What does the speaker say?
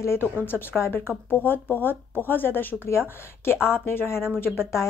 पहले तो उन सब्सक्राइबर का बहुत बहुत बहुत ज़्यादा शुक्रिया कि आपने जो है ना मुझे बताया।